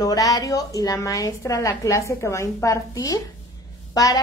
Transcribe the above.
Horario y la maestra la clase que va a impartir para